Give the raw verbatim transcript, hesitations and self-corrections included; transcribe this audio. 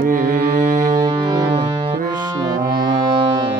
Krishna.